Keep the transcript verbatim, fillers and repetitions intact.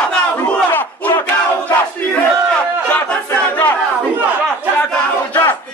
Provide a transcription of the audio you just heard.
Na rua, o carro das piranha. Tá passando na rua, o carro das